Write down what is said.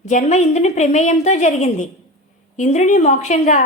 జన్మ ఇంద్రుని ప్రమేయంతో జరిగింది. ఇంద్రుని మోక్షంగా.